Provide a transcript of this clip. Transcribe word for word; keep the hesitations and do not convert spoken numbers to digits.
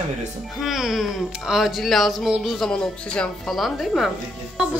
Veriyorsun. Hmm, acil lazım olduğu zaman oksijen falan değil mi? Tabii ki. Bu